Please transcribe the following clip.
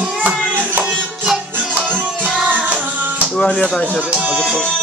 उहाँले त आइसक्यो हजुरको।